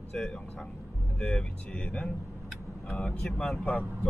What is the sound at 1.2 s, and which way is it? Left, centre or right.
Speech, centre.